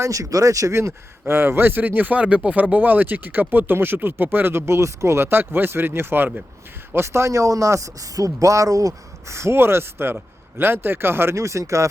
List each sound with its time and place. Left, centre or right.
0.0 s speech: right